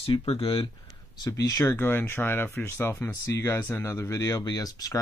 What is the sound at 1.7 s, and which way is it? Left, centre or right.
Speech, left.